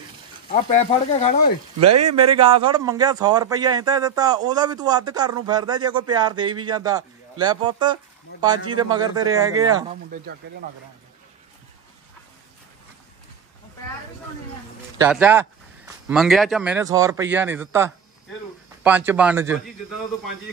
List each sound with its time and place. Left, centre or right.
0.5 s speech: centre
1.8 s speech: right
2.1 s a man's voice: centre
15.0 s speech: centre